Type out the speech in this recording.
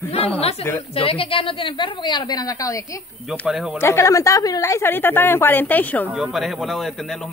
No, se ve que ya no tienen perro porque ya los hubieran sacado de aquí. Yo parejo volado. Es que las mentadas Firulais ahorita están en cuarentena. Yo parejo volado de tener los